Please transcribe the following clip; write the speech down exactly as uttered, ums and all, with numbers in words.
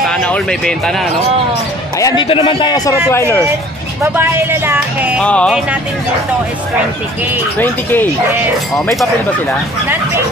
Sana all may benta na, no? Oo. Ayan, dito naman tayo sa Rottweiler. Babae, lalaki. Oo. Bigay natin dito is twenty K. twenty K. Yes. Oh, may papel ba sila? Non-pay.